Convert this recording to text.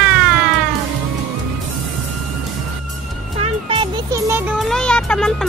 Sampai di sini dulu ya teman-teman.